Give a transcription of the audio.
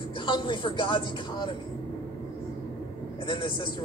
Hungry for God's economy. And then the sister